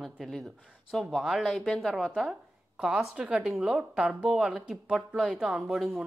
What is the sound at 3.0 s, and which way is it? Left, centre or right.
A woman's voice, centre.